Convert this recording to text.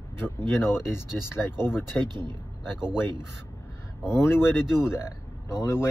you know, is just like overtaking you like a wave. The only way to do that, the only way